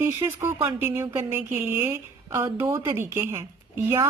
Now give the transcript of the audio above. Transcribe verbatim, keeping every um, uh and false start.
Thesis को continue करने के लिए दो तरीके हैं, या।